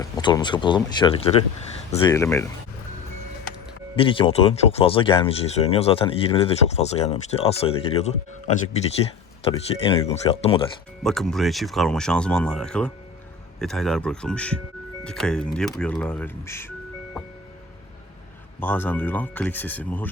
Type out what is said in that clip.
Motorumuzu kapatalım. İçeridekileri zehirlemeyelim. 1.2 motorun çok fazla gelmeyeceği söyleniyor. Zaten 20'de de çok fazla gelmemişti. Az sayıda geliyordu. Ancak 1.2 tabii ki en uygun fiyatlı model. Bakın buraya çift kavrama şanzımanla alakalı detaylar bırakılmış. Dikkat edin diye uyarılar verilmiş. Bazen duyulan klik sesi. Motor.